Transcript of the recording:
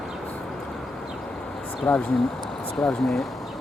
Справжній.